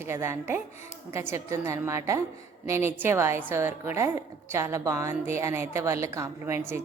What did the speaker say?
కదా అంటే ఇంకా చెప్తుంది అనమాట. నేను ఇచ్చే వాయిస్ ఓవర్ కూడా చాలా బాగుంది అని అయితే వాళ్ళు కాంప్లిమెంట్స్.